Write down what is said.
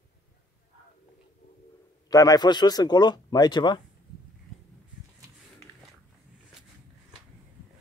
Tu ai mai fost sus încolo? Mai e ceva?